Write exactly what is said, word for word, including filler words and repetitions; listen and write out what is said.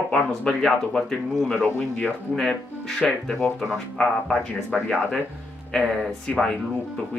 Hanno sbagliato qualche numero, quindi alcune scelte portano a, a pagine sbagliate, eh, si va in loop.